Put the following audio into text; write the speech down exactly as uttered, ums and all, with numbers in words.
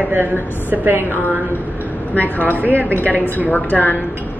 I've been sipping on my coffee. I've been getting some work done.